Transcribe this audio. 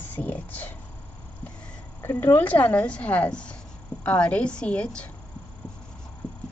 Control channels has RACH,